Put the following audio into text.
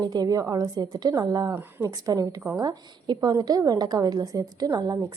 தேவையோ அவ்வளோ சேர்த்துட்டு நல்லா மிக்ஸ் பண்ணி விட்டுக்கோங்க. இப்போ வந்துட்டு வெண்டைக்காய் இதில் சேர்த்துட்டு நல்லா மிக்ஸ்.